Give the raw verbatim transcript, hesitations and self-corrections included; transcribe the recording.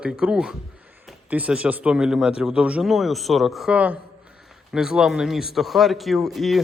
Круг, тисяча сто міліметрів довжиною, сорок Х, незламне місто Харків і.